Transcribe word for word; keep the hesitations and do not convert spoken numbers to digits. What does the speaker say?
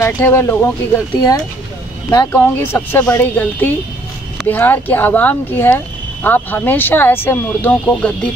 बैठे हुए लोगों की गलती है। मैं कहूँगी सबसे बड़ी गलती बिहार के आवाम की है। आप हमेशा ऐसे मुर्दों को गद्दी।